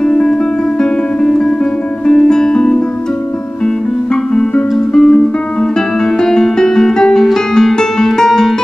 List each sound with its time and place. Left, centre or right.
0.0 s music: centre